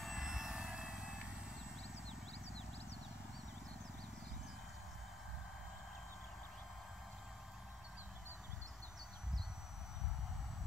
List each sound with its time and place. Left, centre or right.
0.0 s vehicle: centre